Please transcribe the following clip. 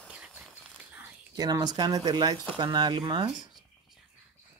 Και να μας κάνετε like στο κανάλι μας.